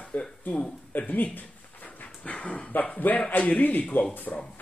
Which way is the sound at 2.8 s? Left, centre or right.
Left.